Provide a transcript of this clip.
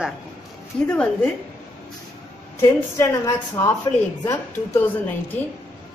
இருக்கும். இது வந்து 10th standard maths half yearly exam 2019.